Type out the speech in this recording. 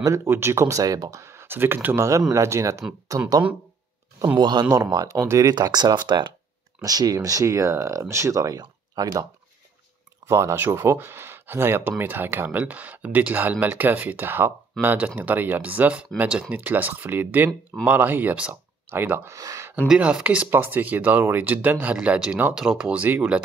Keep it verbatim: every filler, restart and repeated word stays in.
وتجيكم صعيبة. صافي نتوما غير من العجينة تنطم طموها normal، on dirait تاع كسره فطير، ماشي ماشي ماشي طرية هكذا. voilà شوفوا هنايا طميتها كامل، ديت لها الماء الكافي تاعها، ما جاتني طرية بزاف، ما جاتني تلاصق في اليدين، ما راهي يابسة هكذا. نديرها في كيس بلاستيكي، ضروري جدا هاد العجينة ت reposer ولا.